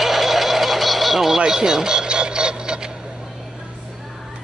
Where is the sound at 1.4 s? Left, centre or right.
Centre.